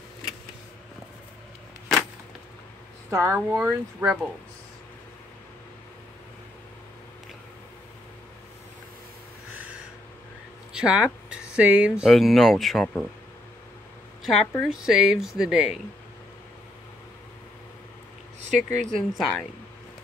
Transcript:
Star Wars Rebels. Chopped saves... No, Chopper. Chopper saves the day. Stickers inside.